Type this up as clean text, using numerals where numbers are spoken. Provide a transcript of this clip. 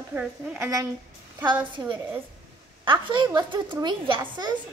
Person and then tell us who it is. Actually, let's do 3 guesses.